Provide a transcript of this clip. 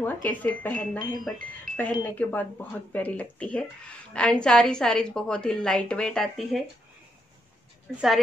हुआ कैसे पहनना है, बट पहनने के बाद बहुत प्यारी लगती है। एंड सारी साड़ीज बहुत ही लाइट वेट आती है। सारे।